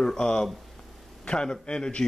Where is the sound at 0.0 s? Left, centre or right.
Centre.